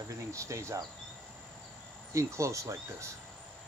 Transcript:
Everything stays out. In close like this.